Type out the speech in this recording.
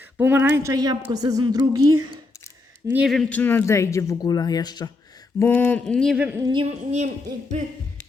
Pomarańcza i jabłko sezon drugi. Nie wiem, czy nadejdzie w ogóle jeszcze. Bo nie wiem, nie, jakby.